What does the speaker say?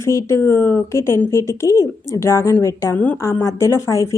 ఫీట్కి 10 ఫీట్కి dragon పెట్టాము. ఆ మధ్యలో 5.